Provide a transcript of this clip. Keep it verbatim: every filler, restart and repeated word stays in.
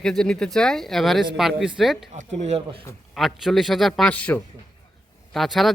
প্যাকেজে নিতে চাই, average per piece rate আটচল্লিশ হাজার পাঁচশো। আটচল্লিশ হাজার পাঁচশো। তাছাড়া।